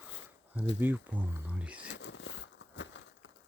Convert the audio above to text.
Грибів повно в лісі.